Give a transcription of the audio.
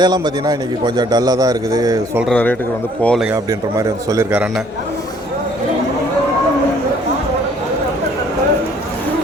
இதெல்லாம் பார்த்தீங்கன்னா இன்றைக்கி கொஞ்சம் டல்லாக தான் இருக்குது. சொல்கிற ரேட்டுக்கு வந்து போகலைங்க அப்படின்ற மாதிரி வந்து சொல்லியிருக்காரு அண்ணன்.